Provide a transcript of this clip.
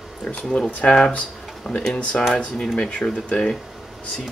There's some little tabs on the insides. You need to make sure that they see